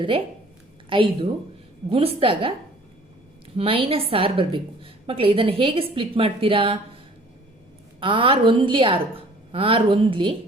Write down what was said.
ಐದು ಗುಣಿಸಿದಾಗ ಮೈನಸ್ ಆರು ಬರಬೇಕು. ಮಕ್ಕಳೇ, ಇದನ್ನು ಹೇಗೆ ಸ್ಪ್ಲಿಟ್ ಮಾಡ್ತೀರಾ? ಆರು ಒಂದ್ಲಿ ಆರು, ಆರು ಒಂದ್ಲಿ.